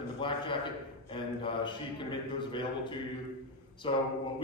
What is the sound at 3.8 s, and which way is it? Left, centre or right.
Speech, centre.